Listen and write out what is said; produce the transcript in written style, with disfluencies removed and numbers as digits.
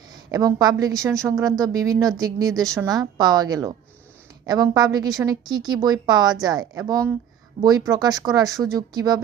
এবং পাবলিকেশন সংক্রান্ত বিভিন্ন দিক নির্দেশনা পাওয়া গেল এবং পাবলিকেশনে কি কি বই পাওয়া যায় এবং বই প্রকাশ করার সুযোগ কিভাবে।